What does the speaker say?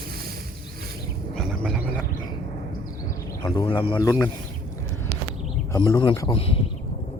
มาละมาละมาละ ลองดูเรามาลุ้นกัน เรามาลุ้นกันครับผม